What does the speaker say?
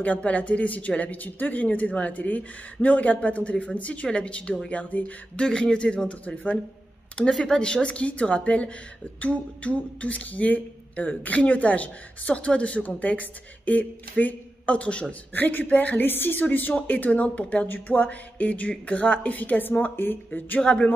Regarde pas la télé si tu as l'habitude de grignoter devant la télé. Ne regarde pas ton téléphone si tu as l'habitude de grignoter devant ton téléphone. Ne fais pas des choses qui te rappellent tout ce qui est grignotage. Sors-toi de ce contexte et fais autre chose. Récupère les 6 solutions étonnantes pour perdre du poids et du gras efficacement et durablement.